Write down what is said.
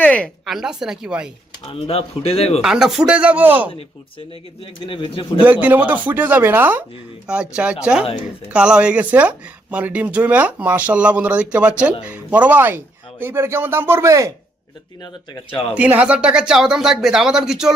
আন্ডা আছে নাকি ভাই? আন্ডা ফুটে যাইবো। আন্ডা ফুটে যাবো। ফুটছে নাকি দু একদিনের ভিতরে ফুটে। দু একদিনের মধ্যে ফুটে যাবে না? জি। আচ্ছা আচ্ছা, কালা হয়ে গেছে। কালা হয়ে গেছে, মানে ডিম জমে মাশাল্লাহ। বন্ধুরা দেখতে পাচ্ছেন। বড় ভাই, এইবারে কেমন দাম পড়বে? এটা 3000 টাকা চাওয়া। 3000 টাকা চাওয়া দাম থাকবে, দামাদাম কি চলবে?